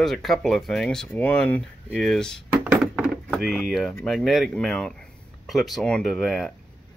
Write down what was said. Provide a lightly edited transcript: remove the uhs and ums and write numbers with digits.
There's a couple of things. One is the magnetic mount clips onto that.